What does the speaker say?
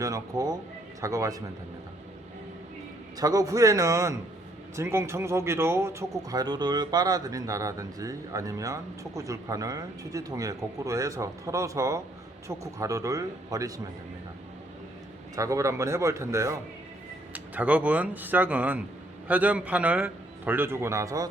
올려놓고 작업하시면 됩니다. 작업 후에는 진공 청소기로 초크 가루를 빨아들인다라든지 아니면 초크 줄판을 휴지통에 거꾸로 해서 털어서 초크 가루를 버리시면 됩니다. 작업을 한번 해볼 텐데요. 작업은 시작은 회전판을 돌려주고 나서.